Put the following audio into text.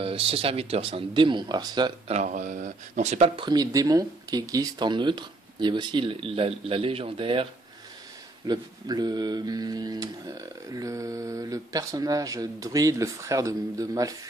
Ce serviteur, c'est un démon. Alors ça, non, c'est pas le premier démon qui existe en neutre. Il y avait aussi la légendaire, le personnage druide, le frère de Malfurion.